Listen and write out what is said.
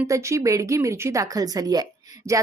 पर्यंतची बेडगी मिरची दाखल झाली आहे. ज्या.